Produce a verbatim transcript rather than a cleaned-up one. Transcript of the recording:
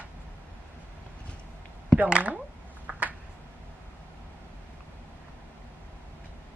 뿅.